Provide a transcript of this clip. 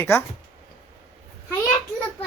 का? हा यातलं.